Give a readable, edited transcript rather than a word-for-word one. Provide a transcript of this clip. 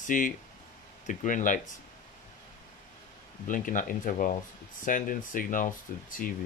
See the green light blinking at intervals. It's sending signals to the TV.